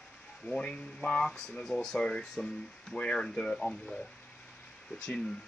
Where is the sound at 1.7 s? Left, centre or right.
Centre.